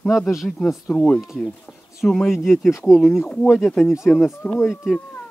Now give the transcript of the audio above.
Надо жить на стройке. Все, мои дети в школу не ходят, они все на стройке.